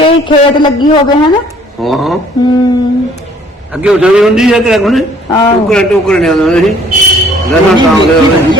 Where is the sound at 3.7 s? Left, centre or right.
Centre.